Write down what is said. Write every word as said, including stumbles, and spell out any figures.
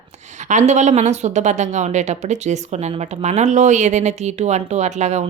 అందువల్ల మనం శుద్ధబద్ధంగా ఉండేటప్పుడు చేసుకోండి అనమాట. మనలో ఏదైనా తీటు అంటూ అట్లాగా.